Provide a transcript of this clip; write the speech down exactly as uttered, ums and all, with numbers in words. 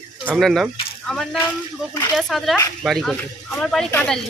আপনার নাম? আমার নাম বকুলপিয়া সাঁতরা। বাড়ি কোথায়? আমার বাড়ি কাটালি।